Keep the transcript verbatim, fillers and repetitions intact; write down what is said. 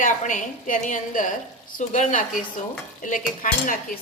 આપણે તેની અંદર સુગર નાખીશું, એટલે કે ખાંડ નાખીશું.